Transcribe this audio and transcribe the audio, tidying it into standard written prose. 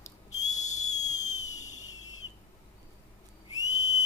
(no speech)